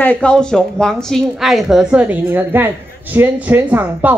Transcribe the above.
在高雄黄兴爱河这里，你看全场爆。